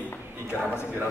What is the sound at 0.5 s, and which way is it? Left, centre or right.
Speech, left.